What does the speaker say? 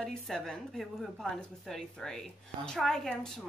37. The people who were behind us were 33. Try again tomorrow.